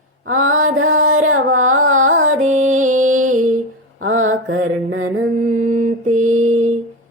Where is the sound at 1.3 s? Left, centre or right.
Right.